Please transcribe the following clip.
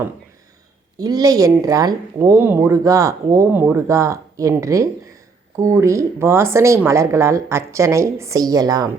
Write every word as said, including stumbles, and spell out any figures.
இல்லை என்றால் ஓம் முருகா ஓம் முருகா என்று கூறி வாசனை மலர்களால் அர்ச்சனை செய்யலாம்.